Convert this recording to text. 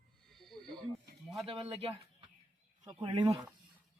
মহাদেবের লাগিয়া সব করে লিমু।